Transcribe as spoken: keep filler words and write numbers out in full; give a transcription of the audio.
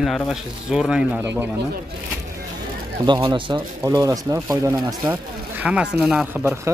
Ranglari va zo'r ranglari bor mana. Xudo xolasa olaverasizlar, foydalanasizlar. Hammasini narxi bir xil.